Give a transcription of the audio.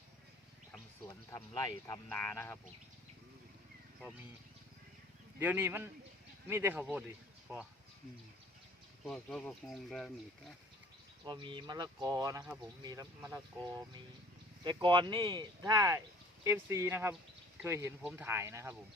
ทำสวนทำไร่ทำนานะครับผม พอมี เดี๋ยวนี้มันมีแต่ข้าวโพดดิพอ อืม พวกเขาก็คงได้นี่ก็ ว่ามีมะละกอนะครับผมมีมะละกอมี แต่ก่อนนี่ถ้า FC นะครับ เคยเห็นผมถ่ายนะครับผม